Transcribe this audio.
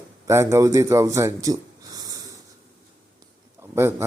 Bank അവധിയൊക്കെ അവസാനിച്ചു. അപ്പം.